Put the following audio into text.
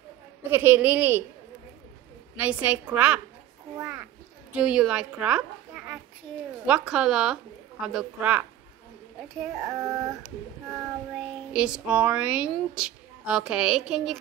Look at here, Lily. Now you say crab. Crab. Do you like crab? Yeah, I do. What color of the crab? It is orange. It's orange. Okay, can you